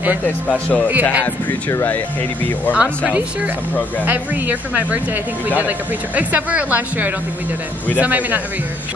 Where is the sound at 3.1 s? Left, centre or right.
Right.